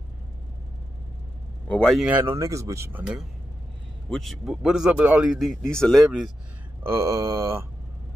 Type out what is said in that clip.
Well, why you ain't had no niggas with you, my nigga? What is up with all these celebrities?